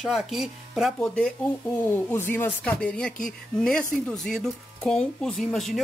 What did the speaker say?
Aqui para poder os ímãs caberem aqui nesse induzido com os ímãs de